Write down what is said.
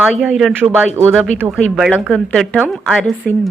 5000 ரூபாய் உதவித்தொகை வழங்கும் திட்டம் அரசின்